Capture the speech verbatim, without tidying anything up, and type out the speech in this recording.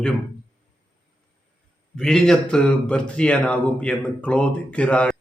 വിഴിഞ്ഞത്ത് ബെർത്ത് ചെയ്യാനാകും എന്ന് ക്ലോദ് ഗിറാ.